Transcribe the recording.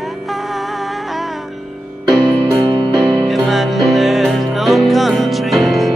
Imagine there's no countries.